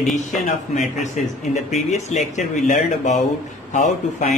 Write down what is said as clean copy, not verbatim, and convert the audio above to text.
Addition of matrices. In the previous lecture we learned about how to find